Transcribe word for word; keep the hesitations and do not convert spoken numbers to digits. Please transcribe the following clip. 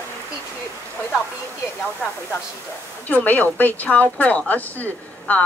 地区回到兵店，然后再回到西德，就没有被敲破，而是啊。